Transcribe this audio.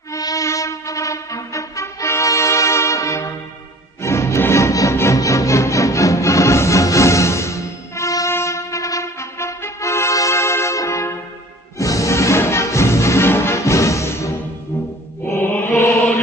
(no speech)